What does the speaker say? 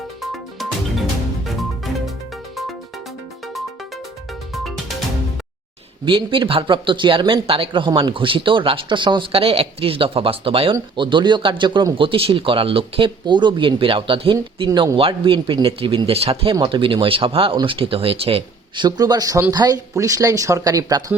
বিএনপির ভারপ্রাপ্ত চেয়ারম্যান তারেক রহমান ঘোষিত রাষ্ট্র সংস্কারে ৩১ দফা বাস্তবায়ন ও দলীয় কার্যক্রম গতিশীল করার লক্ষ্যে পৌর বিএনপির আওতাধীন ৩ নং ওয়ার্ড বিএনপির নেতৃবৃন্দের সাথে মতবিনিময় সভা অনুষ্ঠিত হয়েছে। শুক্রবার সন্ধ্যায় পুলিশ লাইন সরকারি প্রাথমিক।